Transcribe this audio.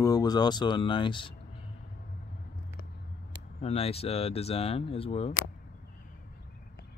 Was also a nice design as well.